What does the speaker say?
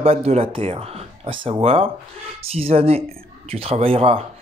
De la terre, à savoir 6 années tu travailleras.